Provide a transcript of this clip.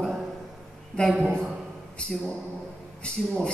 Дай Бог всего, всего.